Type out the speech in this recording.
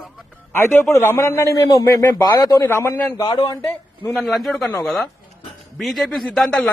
అయితే ఇప్పుడు రమణన్నని మేము బాధతోని రమణన్నని గాడు అంటే నువ్వు నన్ను లంచోడు కన్నావు కదా. బీజేపీ సిద్ధాంతాలు.